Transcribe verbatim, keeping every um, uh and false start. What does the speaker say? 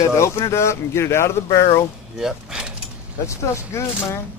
Had to open it up and get it out of the barrel. Yep. That stuff's good, man.